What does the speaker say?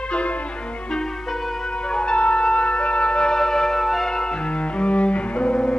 (no speech)